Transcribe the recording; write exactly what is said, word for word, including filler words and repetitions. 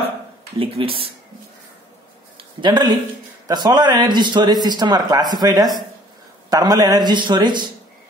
Liquids. Generally, the solar energy storage system are classified as thermal energy storage,